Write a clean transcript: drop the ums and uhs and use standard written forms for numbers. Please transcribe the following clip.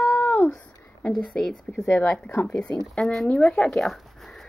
else. And just these because they're like the comfiest things. And then new workout gear.